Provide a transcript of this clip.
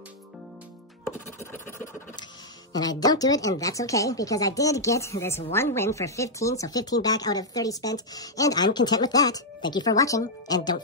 And I don't do it, and that's okay, because I did get this one win for 15, so 15 back out of 30 spent, and I'm content with that. Thank you for watching, and don't